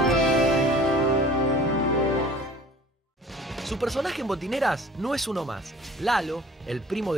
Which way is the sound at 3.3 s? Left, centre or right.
Centre.